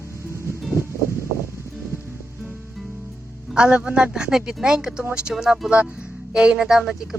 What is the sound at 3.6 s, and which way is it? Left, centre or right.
Speech, centre.